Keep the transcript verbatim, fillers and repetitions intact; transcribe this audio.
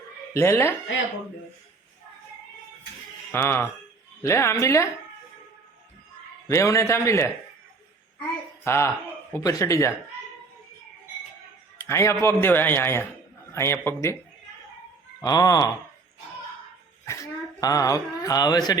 લે લે. હા, લે, આંબી લે, વેવને તાંબી લે. હા, ઉપર ચડી જા. અહીંયા પગ દેવાય, અહીંયા, અહીંયા, અહીંયા પગ દે. હા હા હા, હવે ચડી.